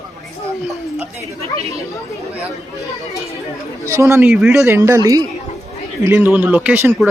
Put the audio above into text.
So ನಾನು ಈ ವಿಡಿಯೋದ ಎಂಡಲ್ಲಿ ಇಲ್ಲಿಂದ ಒಂದು ಲೊಕೇಶನ್ ಕೂಡ.